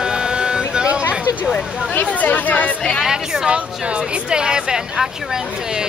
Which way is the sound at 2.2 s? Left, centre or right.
Left.